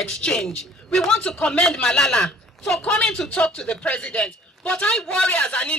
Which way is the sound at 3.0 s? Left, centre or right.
Centre.